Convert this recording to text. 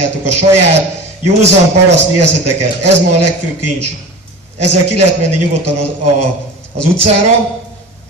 A saját józan paraszti eszeteket. Ez ma a legfőbb kincs. Ezzel ki lehet menni nyugodtan az utcára.